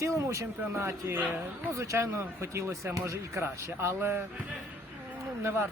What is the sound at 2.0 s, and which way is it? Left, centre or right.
Speech, right.